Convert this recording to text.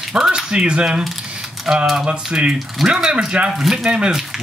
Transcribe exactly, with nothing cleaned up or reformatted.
First season, uh, let's see. Real name is Jack, but nickname is